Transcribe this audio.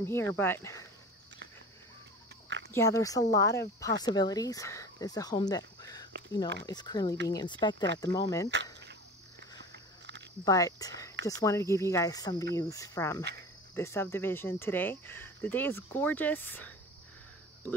Here, but yeah, there's a lot of possibilities. There's a home that, you know, is currently being inspected at the moment, but just wanted to give you guys some views from this subdivision today. The day is gorgeous. Blue.